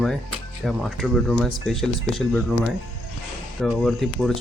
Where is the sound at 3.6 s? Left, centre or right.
Centre.